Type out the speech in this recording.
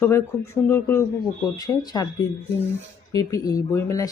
সবাই খুব সুন্দর করে উপভোগ করছে। 26 দিন ব্যাপী এই বইমেলা।